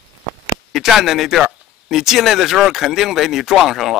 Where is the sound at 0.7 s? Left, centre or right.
Centre.